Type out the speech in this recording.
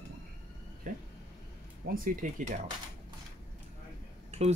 Okay, once you take it out, close.